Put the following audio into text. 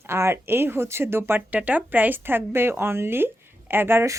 আর এই হচ্ছে দোপাট্টাটা, প্রাইস থাকবে অনলি 1100।